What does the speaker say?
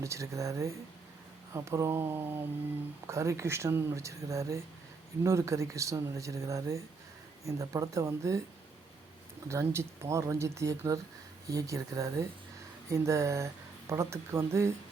நடிச்சிருக்கிறாரு. அப்புறம் ஹரிகிருஷ்ணன் நடிச்சிருக்கிறாரு. இன்னொரு ஹரிகிருஷ்ணன் நடிச்சிருக்கிறாரு. இந்த படத்தை வந்து ரஞ்சித் இயக்குனர் இயக்கியிருக்கிறாரு. இந்த படத்துக்கு வந்து.